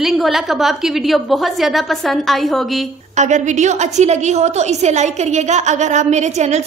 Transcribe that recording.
गोला कबाब की वीडियो बहुत ज़्यादा पसंद आई होगी। अगर वीडियो अच्छी लगी हो तो इसे लाइक करिएगा। अगर आप मेरे चैनल।